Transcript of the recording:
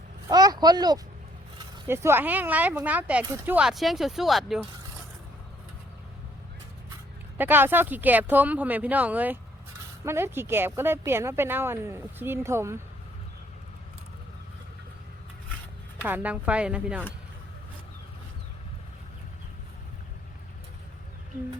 โอ้ย ขนลุก อย่าสั่วแฮงหลาย บักนาวแตกจวดๆ เสียงสวดๆ อยู่ แต่เก่าเซาขี้แกบถม พ่อแม่พี่น้องเอ้ย มันอึดขี้แกบก็เลยเปลี่ยนมาเป็นเอาอันขี้ดินถม ถ่านดังไฟนะพี่น้อง